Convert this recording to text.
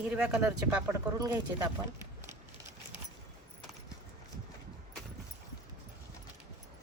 हिरव्या कलरचे पापड करून घ्यायचेत आपण.